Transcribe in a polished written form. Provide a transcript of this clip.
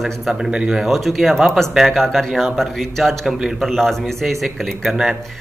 Submit मेरी जो है हो चुकी है। वापस बैक आकर यहाँ पर रिचार्ज कंप्लीट पर लाजमी से इसे क्लिक करना है।